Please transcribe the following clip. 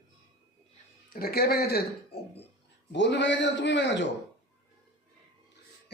এটা কে ভেঙেছে? গোলু ভেঙেছে না তুমি ভেঙেছো?